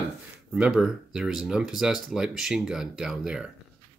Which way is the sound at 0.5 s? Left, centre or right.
Centre.